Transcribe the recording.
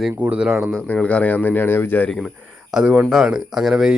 കൂടുതലാണെന്ന് നിങ്ങൾക്കറിയാമെന്ന് തന്നെയാണ് ഞാൻ വിചാരിക്കുന്നത്. അതുകൊണ്ടാണ് അങ്ങനെ.